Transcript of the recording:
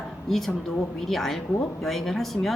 이 점도 미리 알고 여행을 하시면